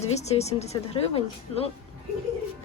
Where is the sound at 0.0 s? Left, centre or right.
Centre.